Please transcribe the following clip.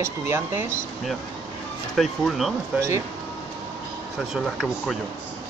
Estudiantes. Mira, está ahí full, ¿no? Está ahí. Sí. Esas son las que busco yo.